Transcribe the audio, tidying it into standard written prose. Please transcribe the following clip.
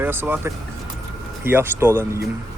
Я салатик. Я штолен їм.